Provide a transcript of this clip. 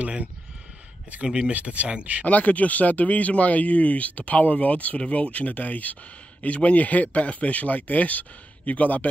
It's going to be Mr. Tench. And like I just said, the reason why I use the power rods for the roach and the dace is when you hit better fish like this, you've got that bit